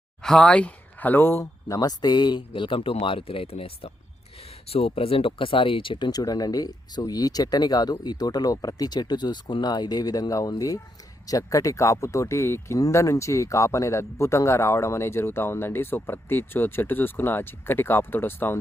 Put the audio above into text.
Hi, hello, నమస్తే, welcome to Maruti Rythu Nestham. So present ఒక్కసారి ఈ చెట్టును చూడండి. సో ఈ చెట్టని కాదు, ఈ తోటలో ప్రతి చెట్టు చూసుకున్నా ఇదే విధంగా ఉంది. చక్కటి కాపుతోటి కింద నుంచి కాపు అనేది అద్భుతంగా రావడం అనేది జరుగుతూ ఉందండి. సో ప్రతి చెట్టు చూసుకున్న చిక్కటి కాపుతోటి వస్తూ ఉంది.